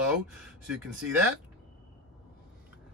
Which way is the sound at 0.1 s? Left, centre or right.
Centre.